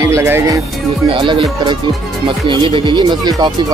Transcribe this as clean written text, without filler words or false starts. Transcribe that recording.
लगाए गए हैं जिसमें अलग अलग तरह की मछली हैं। ये देखिए, ये मछली काफ़ी।